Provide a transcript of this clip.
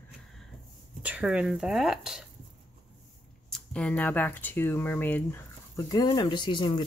Turn that. And now back to Mermaid Lagoon. I'm just using the